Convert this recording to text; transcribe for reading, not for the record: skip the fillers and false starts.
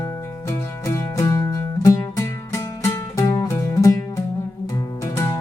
(no speech)